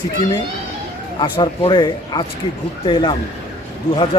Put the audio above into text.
সিকিমে আসার পরে আজকে ঘুরতে এলাম। 2000।